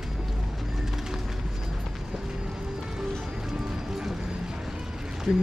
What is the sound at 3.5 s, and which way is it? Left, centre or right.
Music, centre.